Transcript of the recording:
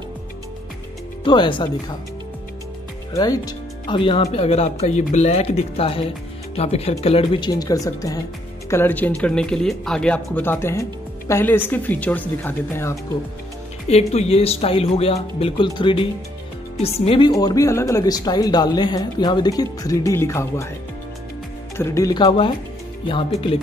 तो ऐसा दिखा, राइट। अब यहाँ पे अगर आपका ये ब्लैक दिखता है तो यहाँ पे खैर कलर भी चेंज कर सकते हैं। कलर चेंज करने के लिए आगे आपको बताते हैं, पहले इसके फीचर्स दिखा देते हैं आपको। एक तो ये स्टाइल हो गया बिल्कुल 3D, इसमें भी और भी अलग अलग स्टाइल डालने हैं तो यहाँ पे देखिए 3D लिखा हुआ है, 3D लिखा हुआ है, यहाँ पे क्लिक।